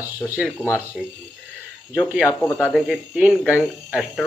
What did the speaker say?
सुशील कुमार सिंह की, जो कि आपको बता दें कि 3 गैंगस्टरों।